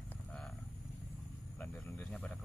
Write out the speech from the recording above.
Nah, lendir-lendirnya pada.